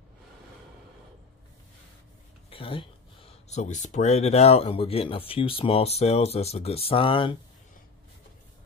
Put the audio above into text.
Okay, so we spread it out and we're getting a few small cells. That's a good sign.